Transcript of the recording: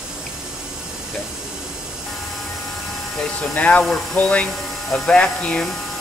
Okay, so now we're pulling a vacuum.